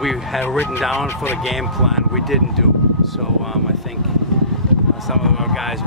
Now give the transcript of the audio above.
We had written down for the game plan, we didn't do. So I think some of our guys